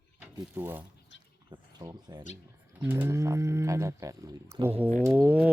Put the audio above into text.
กี่ตัวเกือบ200,000 300,000ขายได้80,000 โอ้โห